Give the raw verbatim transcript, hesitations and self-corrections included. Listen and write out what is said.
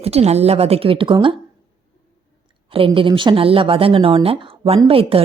நல்லா வதக்கி விட்டுக்கோங்க. ரெண்டு நிமிஷம் நல்லா வதங்கினோடனே one by third.